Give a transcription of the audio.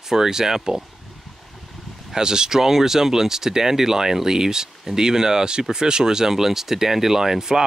for example, has a strong resemblance to dandelion leaves and even a superficial resemblance to dandelion flowers.